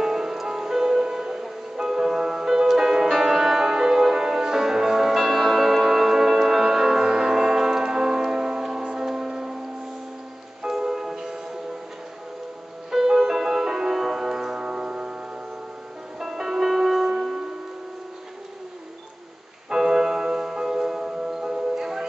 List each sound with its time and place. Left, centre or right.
0.0 s music: centre
10.7 s music: centre
12.9 s music: centre
16.2 s music: centre
19.7 s music: centre